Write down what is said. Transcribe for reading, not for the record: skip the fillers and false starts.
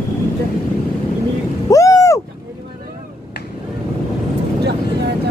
Ini. Woo!